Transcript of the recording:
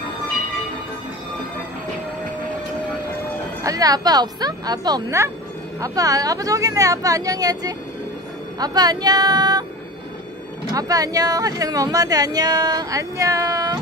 하진아, 아빠 없어? 아빠 없나? 아빠 저기 있네. 아빠 안녕해야지. 아빠 안녕. 아빠 안녕. 하진아, 그럼 엄마한테 안녕. 안녕.